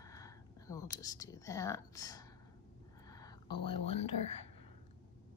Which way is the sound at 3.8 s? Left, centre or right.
Centre.